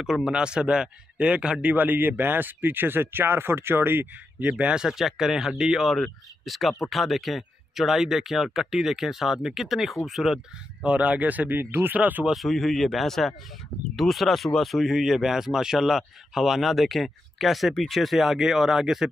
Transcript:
बिल्कुल मुनासिब है। एक हड्डी वाली ये भैंस, पीछे से 4 फुट चौड़ी ये भैंस है। चेक करें हड्डी और इसका पुट्ठा देखें, चौड़ाई देखें और कट्टी देखें साथ में कितनी खूबसूरत। और आगे से भी दूसरा सुबह सुई हुई ये भैंस है, दूसरा सुबह सुई हुई ये भैंस माशाल्लाह। हवाना देखें कैसे पीछे से आगे और आगे से।